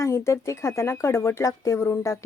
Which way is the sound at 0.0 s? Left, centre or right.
Left.